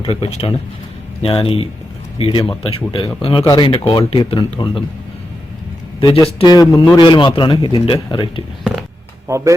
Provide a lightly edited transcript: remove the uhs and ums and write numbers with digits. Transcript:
വെച്ചിട്ടാണ് ഞാൻ ഈ വീഡിയോ മൊത്തം ഷൂട്ട് ചെയ്തത്. അപ്പോൾ നിങ്ങൾക്കറിയാം ഇതിന്റെ ക്വാളിറ്റി എത്ര ഉണ്ടെന്ന്. ഇത് ജസ്റ്റ് 300 റിയാൽ മാത്രമാണ് ഇതിന്റെ റേറ്റ്. മൊബൈൽ.